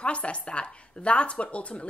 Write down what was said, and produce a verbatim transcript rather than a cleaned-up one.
Process that. That's what ultimately